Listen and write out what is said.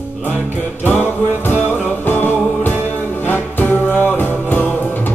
Like a dog without a bone, an actor out on loan.